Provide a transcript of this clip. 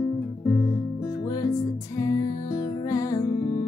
With words that tear and